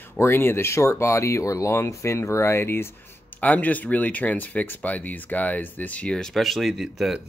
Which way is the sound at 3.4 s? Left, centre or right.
Left.